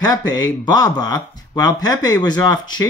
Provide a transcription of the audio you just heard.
Pepe, Baba, while Pepe was off